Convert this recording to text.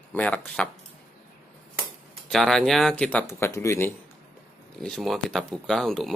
merek Sharp. Caranya kita buka dulu ini. Ini semua kita buka untuk